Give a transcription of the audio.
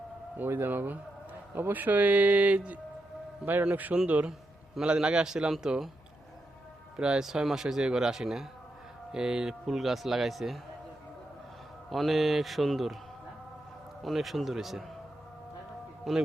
ওই যে আমাকে অবশ্যই বাইরে অনেক সুন্দর। মেলা দিন আগে আসছিলাম তো, প্রায় 6 মাস হয়েছে এই ঘরে আসি না। এই ফুল গাছ লাগাইছে, অনেক সুন্দর, অনেক সুন্দর হয়েছে, অনেক।